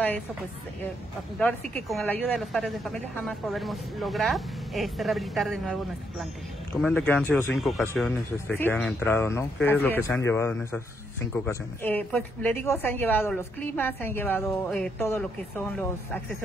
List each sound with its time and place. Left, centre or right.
1.4 s a woman's voice: centre